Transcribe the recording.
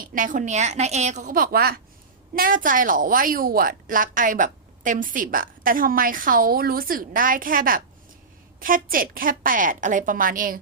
นายคนเนี้ยนายเอเขาก็บอกว่า แน่ใจเหรอว่า you อะรัก I แบบเต็ม10อะแต่ทำไมเขารู้สึกได้แค่แบบ แค่7แค่8อะไรประมาณเอง